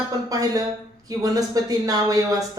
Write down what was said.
आपण पाहिलं की वनस्पतींना अवयव असतात.